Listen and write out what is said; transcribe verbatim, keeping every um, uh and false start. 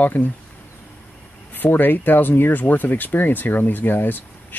Talking four to eight thousand years worth of experience here on these guys.